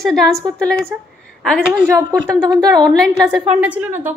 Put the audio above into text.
Dance করতে লেগেছে। আগে যখন জব করতাম তখন তো আর অনলাইন ক্লাসের ফান্ডা ছিল না, তখন।